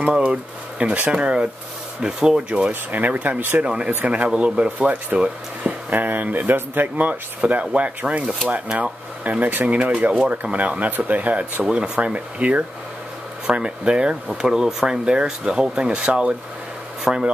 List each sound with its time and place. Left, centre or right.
0.0 s speech: centre
2.7 s speech: right
3.6 s speech: centre
11.6 s speech: centre